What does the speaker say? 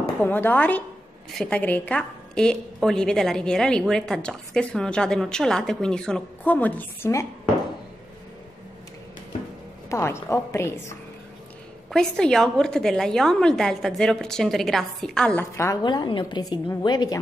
Pomodori, feta greca e olive della Riviera Ligure taggiasche, sono già denocciolate, quindi sono comodissime. Poi ho preso questo yogurt della Yomol Delta 0% di grassi alla fragola, ne ho presi due, vediamo.